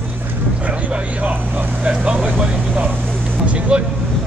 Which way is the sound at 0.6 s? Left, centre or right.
Right.